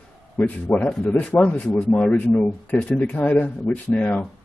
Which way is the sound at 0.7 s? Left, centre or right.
Left.